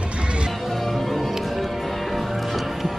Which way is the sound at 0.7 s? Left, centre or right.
Centre.